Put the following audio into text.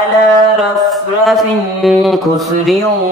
على رفرف خضر.